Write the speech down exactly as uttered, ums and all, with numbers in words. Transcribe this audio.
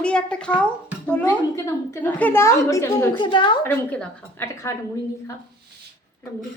মুড়ি একটা খাও, তোলো। মুখে দাও, মুখে দাও। মুখে দাও, দীপু, আমি ধরছি, আমি ধরছি। মুখে দাও। আরে মুখে দাও, খাও একটা, খাও একটা মুড়ি নিয়ে খাও, একটা মুড়ি।